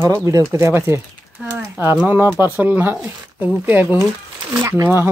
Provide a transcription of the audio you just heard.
ᱦᱚᱨᱚᱜ ᱵᱤᱰᱟᱹᱣ ᱠᱮᱫᱮᱭᱟ ᱯᱟᱪᱮ? ᱦᱳᱭ᱾ ᱟᱨ ᱱᱚᱜᱼᱚ ᱱᱚᱣᱟ ᱯᱟᱨᱥᱚᱞ ᱱᱟᱦᱟᱜ ᱟᱹᱜᱩ ᱠᱮᱜᱼᱟᱭ ᱵᱟᱹᱦᱩ᱾ ᱤᱧᱟᱹᱜ᱾ ᱱᱚᱣᱟ ᱦᱚᱸ᱾